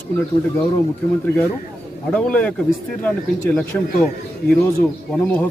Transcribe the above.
ఉన్నటువంటి గౌరవ ముఖ్యమంత్రి గారు అడవుల యొక్క విస్తీర్ణాన్ని పెంచే లక్ష్యంతో ఈరోజు వన.